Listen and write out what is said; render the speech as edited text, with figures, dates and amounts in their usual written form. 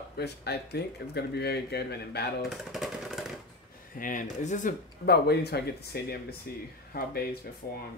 Which I think is going to be very good when in battles. And it's just about waiting until I get to stadium to see how Beys perform.